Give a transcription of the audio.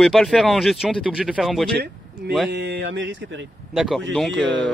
Pouvais pas le faire en gestion, t'étais obligé de le faire en boîtier. Mais à mes risques et périls. D'accord, donc.